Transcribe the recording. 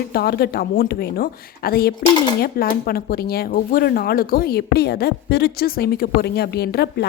Target amount வேணும். அதை எப்படி நீங்கள் பிளான் பண்ண போகிறீங்க, ஒவ்வொரு நாளுக்கும் எப்படி அதை பிரித்து சேமிக்க போகிறீங்க அப்படின்ற பிளான்.